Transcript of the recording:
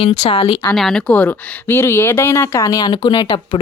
అని అనుకోరు. వీరు ఏదైనా కానీ అనుకునేటప్పుడు.